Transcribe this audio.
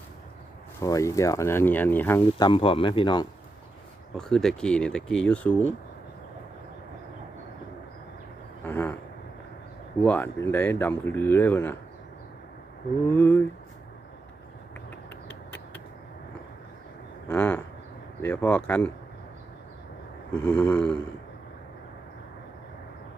พออีกแล้วอันนี้ฮังอยู่ต่ำพร้อมไหมพี่น้อง ก็คือตะกี้นี่ตะกี้อยู่สูง อ่าฮะ ว่าเป็นไดดำคือลือเลยพุ่นน่ะ อุ้ย เดี๋ยวพ้อกัน